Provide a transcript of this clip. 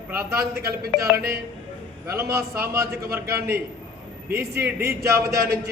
ప్రాధాన్యత కల్పించాలని, వెలమ సామాజిక వర్గాన్ని BCD జాబితా నుంచి.